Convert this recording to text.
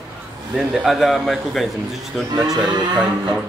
Then the other microorganisms which don't naturally occur in cow.